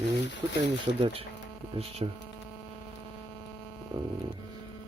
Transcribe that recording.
Tutaj muszę dać jeszcze.